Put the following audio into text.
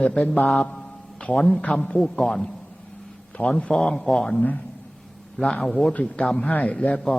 เป็นบาปถอนคำพูดก่อน ถอนฟ้องก่อนนะ ละอโหสิกรรมให้แล้วก็